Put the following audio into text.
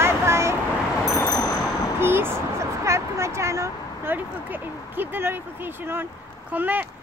Bye bye. Please subscribe to my channel. Keep the notification on. Comment.